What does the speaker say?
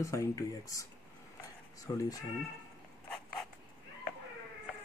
Sin 2x. Solution.